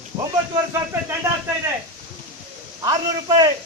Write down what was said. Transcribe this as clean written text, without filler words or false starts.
9,500 ರೂಪಾಯಿ ದಂಡ ಆಗ್ತಾ ಇದೆ. 600 ರೂಪಾಯಿ.